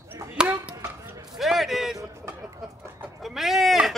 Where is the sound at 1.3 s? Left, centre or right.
Centre.